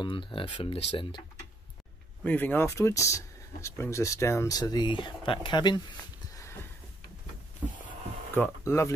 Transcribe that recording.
On from this end. Moving afterwards, this brings us down to the back cabin. Got lovely.